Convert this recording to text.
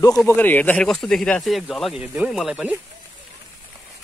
डोको बोकेर हेर्दाखेरि कस्तो देखिरहेको छ, एक झलक हेरिदिउँ है मलाई पनि।